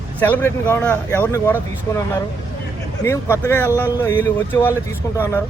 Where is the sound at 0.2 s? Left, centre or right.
Centre.